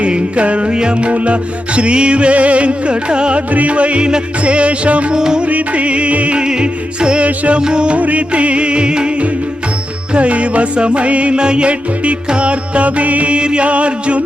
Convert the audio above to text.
కైంకర్యముల శ్రీ వెంకటాద్రివైన శేషమూరితి శేషమూరితి కైవసమైన ఎట్టి కార్తవీర్యార్జున.